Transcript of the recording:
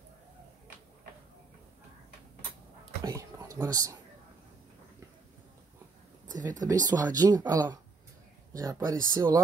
Aí, pronto, agora sim. A TV tá bem surradinha. Olha lá, ó. Já apareceu lá.